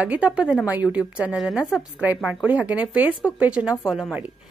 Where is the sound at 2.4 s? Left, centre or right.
Right.